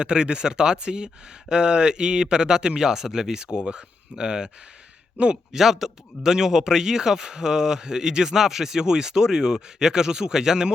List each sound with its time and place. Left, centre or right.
0.0 s speech: right
5.5 s a man's voice: centre